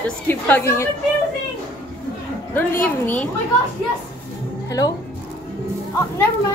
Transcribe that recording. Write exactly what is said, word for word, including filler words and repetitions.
Just keep hugging it. Confusing. Don't leave me. Oh my gosh, yes. Hello? Oh, never mind.